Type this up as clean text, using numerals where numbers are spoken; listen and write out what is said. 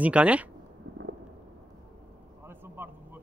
Znikanie? Ale są bardzo.